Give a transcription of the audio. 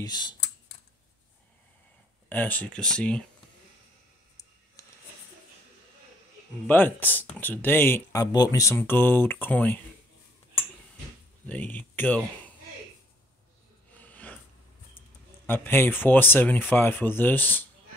As you can see. But today I bought me some gold coin. There you go. I paid $4.75 for this.